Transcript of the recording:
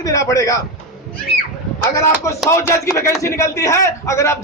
देना पड़ेगा। अगर आपको 100 जज की वैकेंसी निकलती है, अगर आप।